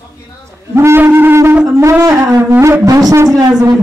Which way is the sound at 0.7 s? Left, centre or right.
Right.